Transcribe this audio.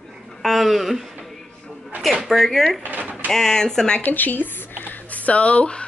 Get burger and some mac and cheese. So.